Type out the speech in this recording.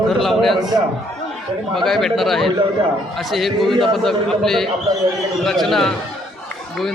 थर लावण्यास बघायला भेटणार आहेत. असे हे गोविंदा पथक आपले रचना गोविंद.